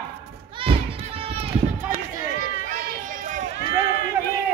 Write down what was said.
Primero tira bien.